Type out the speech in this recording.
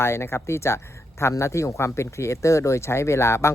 นะครับที่จะทำหน้าที่ของความเป็นครีเอเตอร์โดยใช้เวลาบาง